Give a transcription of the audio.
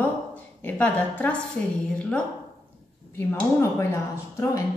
E vado a trasferirlo, prima uno poi l'altro.